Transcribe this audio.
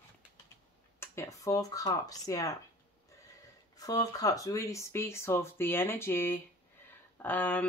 Yeah, Four of Cups, yeah. Four of Cups really speaks of the energy.